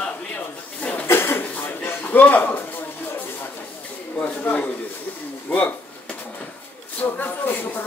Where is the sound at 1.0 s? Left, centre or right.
Left.